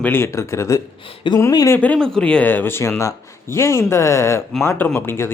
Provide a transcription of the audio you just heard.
வெளியிட்டிருக்கிறது. இது உண்மையிலேயே பெருமைக்குரிய விஷயம்தான். ஏன் இந்த மாற்றம் அப்படிங்கிறது?